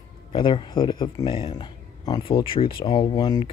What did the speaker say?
Brotherhood of Man. On full truths, all one.